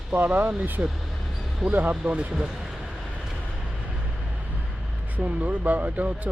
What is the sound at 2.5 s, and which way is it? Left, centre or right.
Vehicle, centre.